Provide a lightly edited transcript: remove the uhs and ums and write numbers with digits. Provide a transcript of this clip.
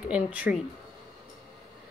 And treat.